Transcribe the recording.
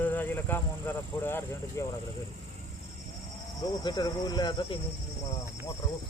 दाजीला काम होऊन जरा थोडं अर्जंट यावं लागलं घरी. बघू, फिटर बोललं आता ते मोटर.